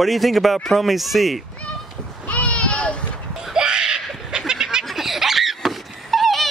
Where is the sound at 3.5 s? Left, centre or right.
Centre.